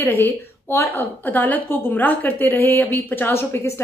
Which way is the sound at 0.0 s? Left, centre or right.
Left.